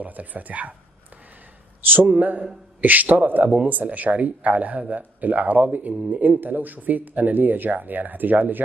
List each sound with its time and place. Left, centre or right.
0.0 s speech: right
1.9 s speech: right